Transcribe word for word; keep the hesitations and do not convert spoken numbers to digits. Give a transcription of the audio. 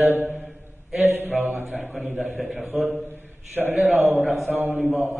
عشق را مطرح کنی در فکر خود، شعله را رقصانی با.